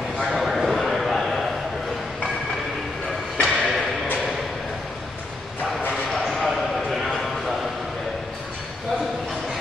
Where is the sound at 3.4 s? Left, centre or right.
Centre.